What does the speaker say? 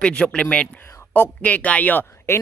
Feed supplement. Okay kayo.